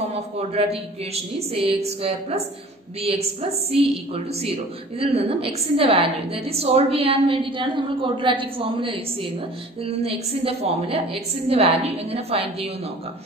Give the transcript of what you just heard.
Form of quadratic equation is ax square plus bx plus c equal to 0. ഇതിൽ നിന്നും എക്സിന്റെ value, that is solve ചെയ്യാൻ വേണ്ടിയിട്ടാണ് നമ്മൾ quadratic formula use ചെയ്യുന്നത്. ഇതിൽ നിന്ന് എക്സിന്റെ ഫോർമുല, എക്സിന്റെ വാല്യൂ എങ്ങനെ ഫൈൻഡ് ചെയ്യുമെന്ന് നോക്കാം.